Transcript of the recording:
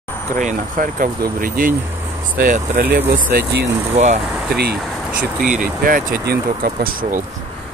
Украина, Харьков, добрый день. Стоят троллейбусы 1, 2, 3, 4, 5, один только пошел.